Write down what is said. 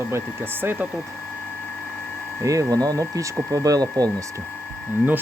Робити таке сито тут. І воно, ну, пічку пробило повністю. Ну,